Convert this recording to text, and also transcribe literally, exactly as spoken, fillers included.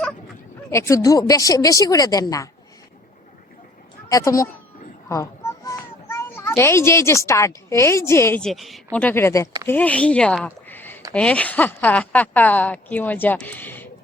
একটু দু বেশি বেশি করে দেন না এত। হ্যাঁ, এই যে এই যে স্টার্ট, এই যে এই যে মোটা করে দেন। ইয়া, এ কি মজা।